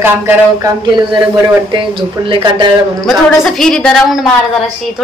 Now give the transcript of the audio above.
काम करावं, काम केलं जरा बरं वाटतंय. झोपून लय कंटाळा म्हणून. मग थोडस फिरी राऊंड मार जराशी.